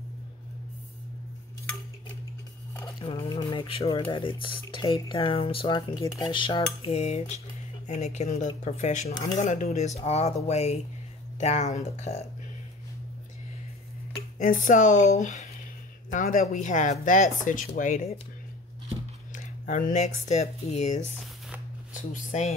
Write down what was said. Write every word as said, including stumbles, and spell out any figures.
I wanna make sure that it's taped down so I can get that sharp edge and it can look professional. I'm gonna do this all the way down the cut. And so now that we have that situated, our next step is to sand.